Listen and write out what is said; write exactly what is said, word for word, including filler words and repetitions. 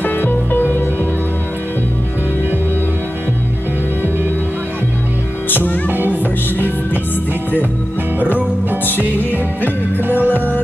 Чуваш ли в бистрите ручи бликнала?